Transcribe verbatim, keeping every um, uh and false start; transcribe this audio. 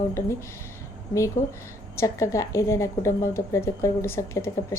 ఉంటుంది. మీకు చక్కగా ఏదైనా కుటుంబంతో ప్రతి ఒక్కరు కూడా సఖ్యతగా.